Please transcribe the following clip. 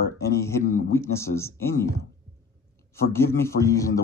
Any hidden weaknesses in you. Forgive me for using the